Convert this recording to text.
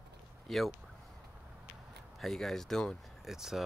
Yo, how you guys doing? It's